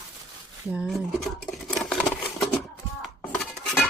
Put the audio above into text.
Yan.